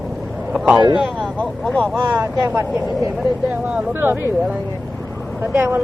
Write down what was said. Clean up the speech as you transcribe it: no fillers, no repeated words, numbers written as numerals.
กระเป๋า แจ้งอ่ะเขาบอกว่าแจ้งบาดเจ็บเฉยๆไม่ได้แจ้งว่ารถล้มหรืออะไรไงเขาแจ้งว่า